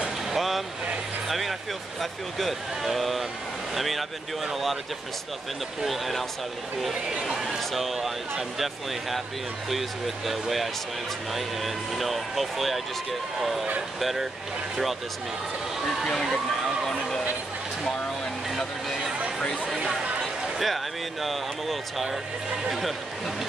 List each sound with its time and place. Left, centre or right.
0.3 s vehicle: centre
2.0 s speech: centre
5.9 s speech: centre
6.9 s speech: centre
7.2 s speech: centre
9.7 s speech: centre
16.1 s speech: centre
18.5 s vehicle: centre
20.0 s a sound: right
20.5 s speech: centre